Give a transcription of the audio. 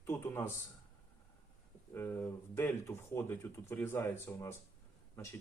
Тут у нас в дельту входить, тут вирізається у нас, значить,